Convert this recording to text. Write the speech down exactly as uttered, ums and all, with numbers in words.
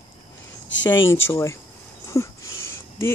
Shane Choi.